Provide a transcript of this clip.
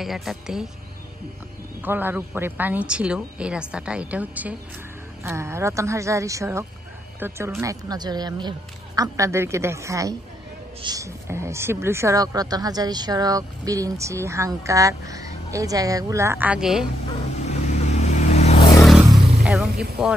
জায়গাটাতে গলার উপরে পানি ছিল এই রাস্তাটা, এটা হচ্ছে রতন হাজারী সড়ক। তো চলুন এক নজরে আমি আপনাদেরকে দেখাই। শিবলু সড়ক, রতন হাজারী সড়ক, বিরিঞ্চি, হাঙ্কার, এই জায়গাগুলা আগে এবং কি পরে।